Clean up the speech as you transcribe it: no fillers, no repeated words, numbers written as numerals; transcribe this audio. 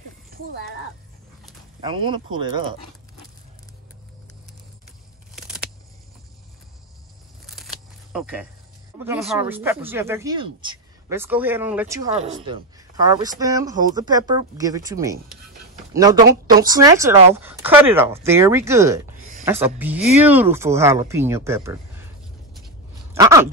Pull that up. I don't want to pull it up. Okay. We're going to harvest peppers. Yeah, they're huge. Let's go ahead and let you harvest them. Harvest them, hold the pepper, give it to me. No, don't snatch it off. Cut it off. Very good. That's a beautiful jalapeno pepper. Uh-uh.